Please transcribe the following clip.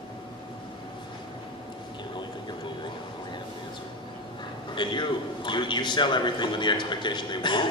Can't really think of anything. I don't really have an answer. And you sell everything with the expectation they won't.